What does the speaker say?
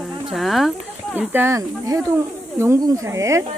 자, 일단 해동 용궁사에